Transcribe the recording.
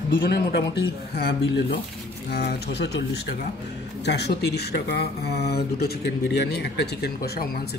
দুজনের মোটামুটি বিল এলো 640 টাকা, 430 টাকা দুটো চিকেন বিরিয়ানি, একটা চিকেন কষা, 1।